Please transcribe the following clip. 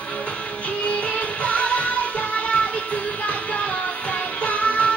きっと誰かがいつかこの世界。